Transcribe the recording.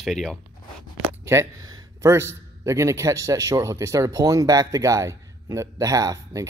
Video. Okay, first they're going to catch that short hook. They started pulling back the guy in the half. They